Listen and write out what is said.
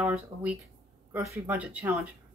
a week grocery budget challenge.